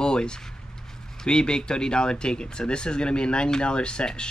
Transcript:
Boys, 3 big $30 tickets. So this is going to be a $90 sesh.